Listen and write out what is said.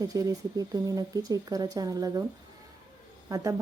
त्याची रेसिपी तुम्ही नक्की चेक करा चॅनलला जाऊन. आता.